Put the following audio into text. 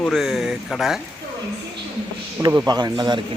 ஒரு கடை, உள்ளே போய் பார்க்கலாம் என்னதான் இருக்குது.